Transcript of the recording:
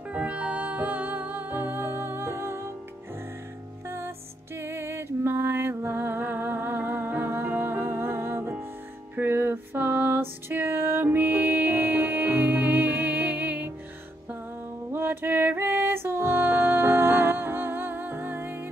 Broke. Thus did my love prove false to me. The water is wide.